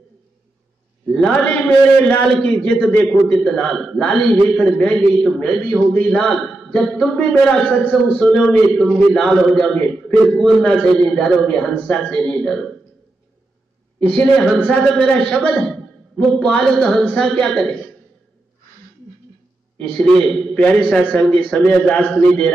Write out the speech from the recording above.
लाली मेरे लाल की जित देखो तित लाल, लाली वेखण मैं गई तो मैं भी हो गई लाल। जब तुम भी मेरा सत्संग सुनोगे तुम भी लाल हो जाओगे, फिर पूर्णा से नहीं डरोगे, हंसा से नहीं डरोगे। इसीलिए हंसा तो मेरा शब्द है, वो पाले तो हंसा क्या करे। इसलिए प्यारे सत्संग जी, समय इजाजत नहीं दे।